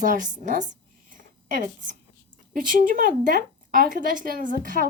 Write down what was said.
Yazarsınız. Evet. Üçüncü madde, arkadaşlarınızla kavga.